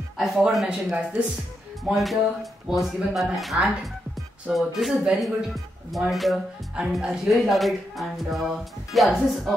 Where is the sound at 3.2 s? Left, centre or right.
Centre.